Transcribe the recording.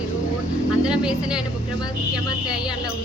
అందరం వేస్తేనే ఆయన ముఖ్యమంత్రి అయ్యి అందులో.